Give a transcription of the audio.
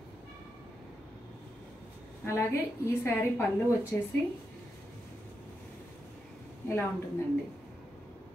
అలాగే ఈ శారీ పళ్ళు వచ్చేసి ఇలా ఉంటుందండి.